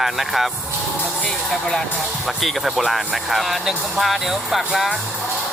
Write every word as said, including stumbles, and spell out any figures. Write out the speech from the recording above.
ณนะครับ ลักกี้กาโบราณครับ ลักกี้กาแฟโบราณนะครับ อ่าหนึ่งกุมภาเดี๋ยวฝากร้าน